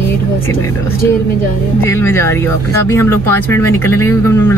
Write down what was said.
Jail में जा रहे हैं, जेल में जा रही है वापस। अभी हम लोग 5 मिनट में निकलने लगे क्योंकि हमने।